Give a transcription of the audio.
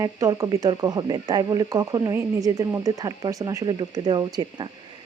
এক তর্ক বিতর্ক হবে। তাই বলে কখনোই নিজেদের মধ্যে থার্ড পারসন আসলে ঢুকতে দেওয়া উচিত না।